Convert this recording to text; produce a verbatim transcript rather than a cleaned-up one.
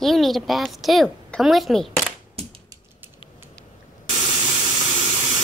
You need a bath too. Come with me.